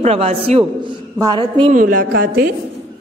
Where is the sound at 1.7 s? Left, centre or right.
Right.